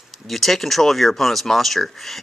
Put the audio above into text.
You take control of your opponent's monster.